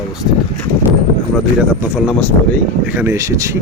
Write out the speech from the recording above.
অবস্থিত। আমরা 2 রাকাত নফল নামাজ পড়েই এখানে এসেছি।